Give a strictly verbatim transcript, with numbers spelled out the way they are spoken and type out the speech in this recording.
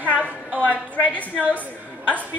Have our traditional.